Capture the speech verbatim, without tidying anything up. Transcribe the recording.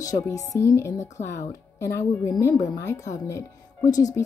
Shall be seen in the cloud, and I will remember my covenant which is between.